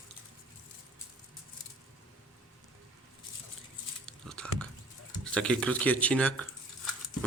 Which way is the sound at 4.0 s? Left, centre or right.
Centre.